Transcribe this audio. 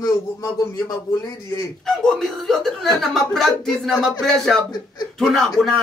Makomie makũlĩtye. Ngũmi isu syonthe tũnena ma practice na ma press up. Tũnakũna